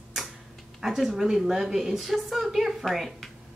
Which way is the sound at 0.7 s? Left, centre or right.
Centre.